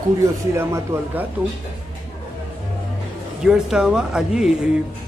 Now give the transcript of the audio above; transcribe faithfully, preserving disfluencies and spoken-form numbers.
Curiosidad mató al gato. Yo estaba allí. Eh,